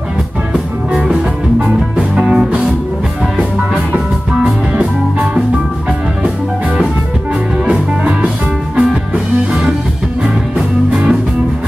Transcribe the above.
(no speech)